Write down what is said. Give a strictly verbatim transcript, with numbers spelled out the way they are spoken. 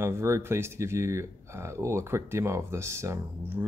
I'm very pleased to give you uh, all a quick demo of this um,